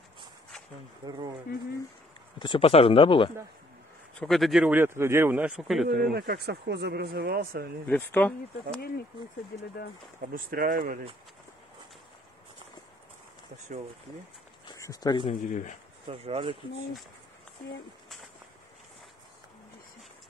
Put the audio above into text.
Здоровое. Угу. Это все посажено, да, было? Да. Сколько это дерево лет? Это дерево, знаешь, сколько лет? Ну, наверное, как совхоз образовался, они лет 100? И этот ельник высадили, да. Обустраивали поселок и еще старинные деревья. Сажали тут ну, все.